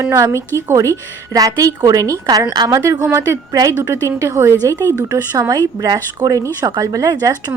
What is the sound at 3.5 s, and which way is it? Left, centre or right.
Speech, right.